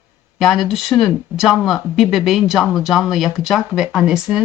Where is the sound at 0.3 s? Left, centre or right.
Centre.